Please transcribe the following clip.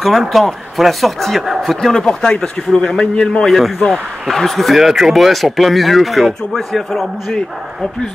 En même temps, faut la sortir, faut tenir le portail parce qu'il faut l'ouvrir manuellement, il y a du vent. Donc, il y a la Turbo S en plein milieu, frérot. La Turbo S, il va falloir bouger. En plus.